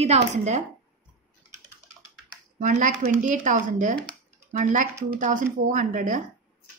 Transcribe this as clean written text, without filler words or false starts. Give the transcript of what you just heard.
Thousand, 1,28,000, 1,02,400.